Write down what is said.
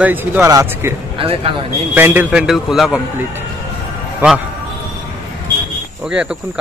ছিল আর আজকে প্যান্ডেল ফ্যান্ডেল খোলা কমপ্লিট। বাহ। ওকে, এতক্ষণ।